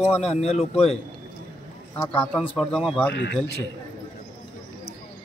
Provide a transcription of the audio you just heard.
અને અન્ય લોકોએ આ કાંતણ સ્પર્ધામાં ભાગ લીધેલ છે.